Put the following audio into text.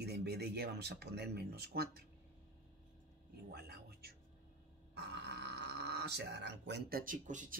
Y en vez de y vamos a poner menos 4. Igual a 8. Ah, se darán cuenta, chicos y chicas.